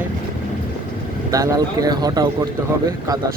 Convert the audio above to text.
দালালকে হটাও করতে হবে কাদা।